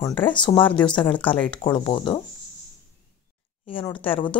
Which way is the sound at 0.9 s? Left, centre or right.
Centre.